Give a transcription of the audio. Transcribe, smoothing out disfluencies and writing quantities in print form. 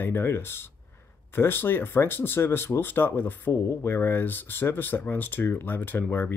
May notice. Firstly, a Frankston service will start with a 4, whereas a service that runs to Laverton, Werribee,